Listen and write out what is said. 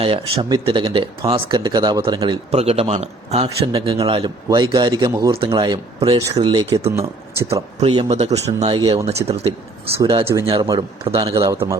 ഷമ്മി തിലകന്റെ ഭാസ്കറിന്റെ കഥാപാത്രങ്ങളിൽ പ്രകടമാണ്. ആക്ഷൻ രംഗങ്ങളാലും വൈകാരിക മുഹൂർത്തങ്ങളായും പ്രേക്ഷകരിലേക്ക് എത്തുന്ന ചിത്രം. പ്രിയംവദ കൃഷ്ണൻ നായികയാവുന്ന ചിത്രത്തിൽ സുരാജ് വെഞ്ഞാറമൂടും പ്രധാന കഥാപാത്രമാകും.